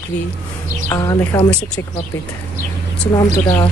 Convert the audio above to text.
A necháme se překvapit, co nám to dá.